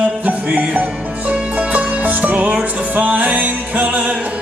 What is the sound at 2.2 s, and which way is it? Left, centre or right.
Music, right.